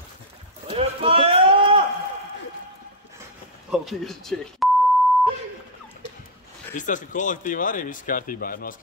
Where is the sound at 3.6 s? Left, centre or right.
Centre.